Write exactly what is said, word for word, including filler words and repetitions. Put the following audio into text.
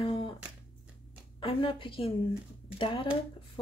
Now, I'm not picking that up.